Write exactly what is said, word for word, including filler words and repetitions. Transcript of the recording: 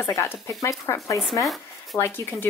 I got to pick my print placement like you can do.